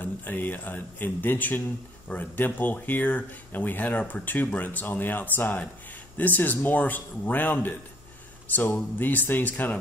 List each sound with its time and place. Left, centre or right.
0.0 s speech: left
8.7 s speech: left